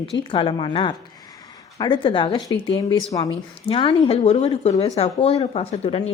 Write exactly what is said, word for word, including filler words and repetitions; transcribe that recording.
காலமானார். அடுத்ததாக ஸ்ரீ தேம்பே சுவாமி. ஞானிகள் ஒருவருக்கொருவர் சகோதர பாசத்துடன்.